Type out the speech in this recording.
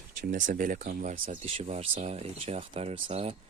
Kimdəsə velekan varsa, dişi varsa, erkək axtarırsa,